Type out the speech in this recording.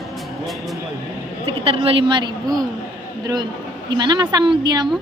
Sekitar 25.000 drone. Di mana masang dinamo?